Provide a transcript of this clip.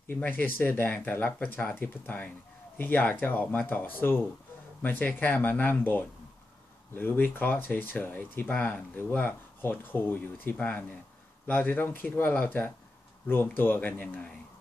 ที่ไม่ใช่เสื้อแดงแต่รักประชาธิปไตยที่อยากจะออกมาต่อสู้ ไม่ใช่แค่มานั่งบ่น หรือวิเคราะห์เฉยๆที่บ้าน หรือว่าหดหู่อยู่ที่บ้านเนี่ย เราจะต้องคิดว่าเราจะ รวมตัวกันยังไง